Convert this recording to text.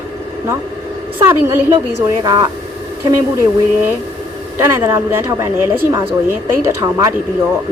နော်စပြီးငလျင်လှုပ်ပြီးဆိုတဲ့ကထမင်းဘူးတွေဝေတယ်တတ်နိုင်တဲ့လှူဒန်းထောက်ပံ့တယ်လက်ရှိမှာဆိုရင်သိန်း1000မတည်ပြီးတော့။